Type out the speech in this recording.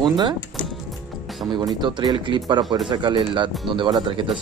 Funda. Está muy bonito. Trae el clip para poder sacarle donde va la tarjeta.